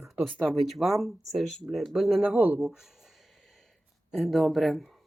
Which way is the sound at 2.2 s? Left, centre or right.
Right.